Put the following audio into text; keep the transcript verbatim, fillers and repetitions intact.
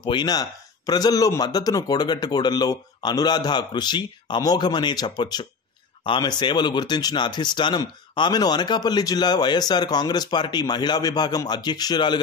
పోయినా ప్రజల్లో మద్దతును కూడగట్టుకోవడంలో అనురాధ కృషి అమోఘమనే చెప్పొచ్చు. ఆమె సేవలు గుర్తించిన అధిష్టానం ఆమెను అనకాపల్లి జిల్లా వైఎస్ఆర్ కాంగ్రెస్ పార్టీ మహిళా విభాగం అధ్యక్షురాలుగా.